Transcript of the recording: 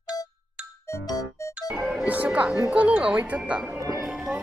一緒か。向こうの方が置いてあった。